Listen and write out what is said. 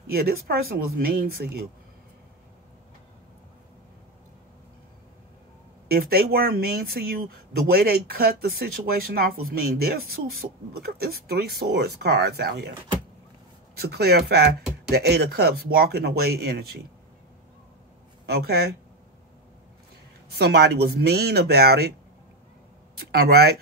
Yeah, this person was mean to you. If they weren't mean to you, the way they cut the situation off was mean. There's two, look, it's three swords cards out here to clarify the Eight of Cups walking away energy. Okay? Somebody was mean about it. All right?